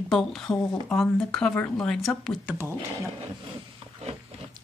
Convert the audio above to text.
Bolt hole on the cover lines up with the bolt. Yep.